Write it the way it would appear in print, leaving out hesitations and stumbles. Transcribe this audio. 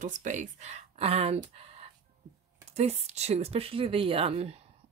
Space. And this too, especially the